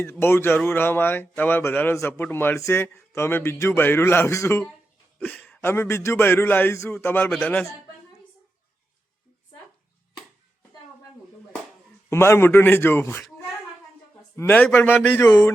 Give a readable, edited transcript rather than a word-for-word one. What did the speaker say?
બહુ જરૂર અમારે. તમારા બધાનો સપોર્ટ મળશે તો અમે બીજું બૈરું લાવીશું. અમે બીજું બૈરું લાવીશું તમારા બધાના. મારે મોટું નહીં જોવું. નહીં, પણ મારે નહીં જોવું.